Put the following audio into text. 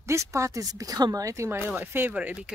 This part is become, I think, my favorite because